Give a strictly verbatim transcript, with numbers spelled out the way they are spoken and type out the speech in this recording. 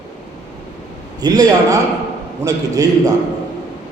இல்லையானால் உனக்கு ஜெயில் தான்.